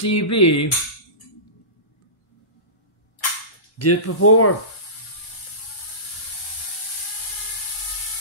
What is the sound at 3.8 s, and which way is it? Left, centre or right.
Speech, left.